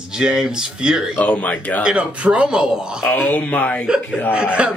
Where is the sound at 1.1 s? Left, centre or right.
Left.